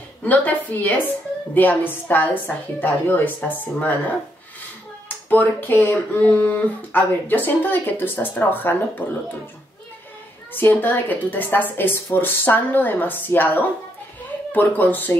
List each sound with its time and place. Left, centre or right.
0.2 s a woman's voice: left
10.5 s a woman's voice: left